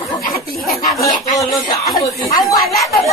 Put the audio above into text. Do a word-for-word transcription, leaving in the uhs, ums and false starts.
Todos los amo, Algo hablando.